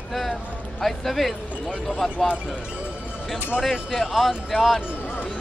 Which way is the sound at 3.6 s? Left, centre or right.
Centre.